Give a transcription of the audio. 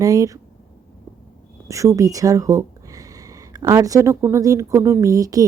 অন্যায়ের সুবিচার হোক, আর যেন কোনোদিন কোনো মেয়েকে।